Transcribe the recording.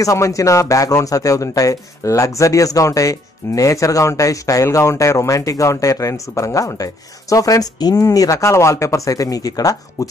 సంబంధించిన బ్యాక్గ్రౌండ్స్ అయితే ఉంటాయి, లగ్జరియస్ గా ఉంటాయి, నేచర్ గా ఉంటాయి, స్టైల్ గా ఉంటాయి, రొమాంటిక్ గా ఉంటాయి, ట్రెండ్స్ పరంగా ఉంటాయి. సో ఫ్రెండ్స్, ఇన్ని రకాల వాల్ పేపర్స్ అయితే మీకు ఇక్కడ.